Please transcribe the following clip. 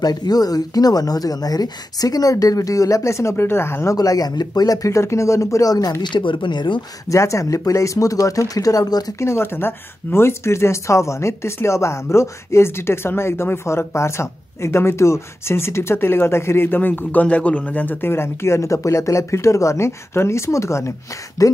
यो किन भन्नु खोजेको भन्दाखेरि second order derivative, यो ल्याप्लासियन अपरेटर हाल्नको लागि हामीले पहिला फिल्टर किन गर्नु पऱ्यो? अघि नै हामीले स्टेपहरू पनि हेऱ्यौँ, जहाँ चाहिँ हामीले पहिला स्मुथ गर्थ्यौँ, फिल्टर आउट गर्थ्यौँ। किन गर्थ्यौँ भन्दा नोइज प्रेजेन्स छ भने त्यसले अब हाम्रो एज डिटेक्सनमा एकदमै फरक पार्छ, एकदमै त्यो सेन्सिटिभ छ, त्यसले गर्दाखेरि एकदमै गन्जागोल हुन जान्छ। त्यही भएर हामी के गर्ने त? पहिला त्यसलाई फिल्टर गर्ने र अनि स्मुथ गर्ने। Then.